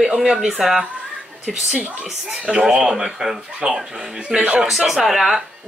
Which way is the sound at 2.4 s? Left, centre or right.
Right.